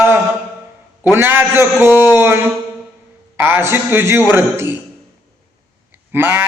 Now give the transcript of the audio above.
कुणाचं कोण, अशी तुझी वृत्ती.